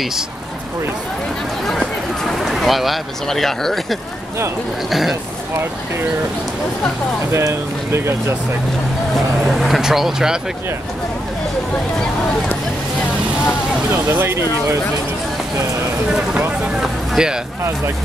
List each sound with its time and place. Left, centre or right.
1.7 s speech: centre
7.3 s speech: right
9.1 s speech: centre
14.0 s speech: right
16.8 s speech: centre